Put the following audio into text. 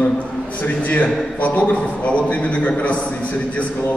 В среде фотографов, а вот именно как раз и в среде скалолазов.